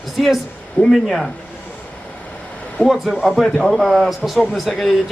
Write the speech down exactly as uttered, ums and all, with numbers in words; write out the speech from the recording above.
Здесь у меня отзыв об этой, о, о способности.